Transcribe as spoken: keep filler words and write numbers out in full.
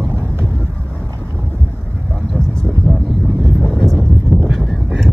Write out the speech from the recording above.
Pa m di w se sa non.